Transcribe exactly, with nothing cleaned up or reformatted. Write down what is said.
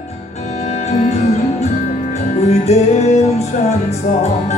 Redemption song.